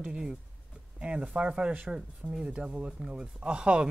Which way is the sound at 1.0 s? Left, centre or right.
Right.